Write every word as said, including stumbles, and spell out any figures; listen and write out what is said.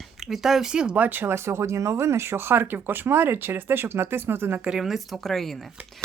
Вітаю всіх! Бачила сьогодні новини, що Харків кошмарять через те, щоб натиснути на керівництво країни.